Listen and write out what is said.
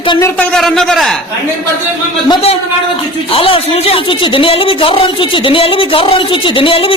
ಕಣ್ಣೀರ್ ತೆಗ್ದಾರ ಅನ್ನೋದರ. ಮತ್ತೆ ಅಲ್ಲ, ಸೂಜಿ ಚುಚ್ಚಿದ್ದೀನಿ ಎಲ್ಲಿ ಬಿ ಗರ್ರ ಚುಚ್ಚಿದ್ದೀನಿ, ಎಲ್ಲಿ ಬಿ ಗರ್ರ ಚುಚ್ಚಿದ್ದೀನಿ, ಎಲ್ಲಿ ಬಿ.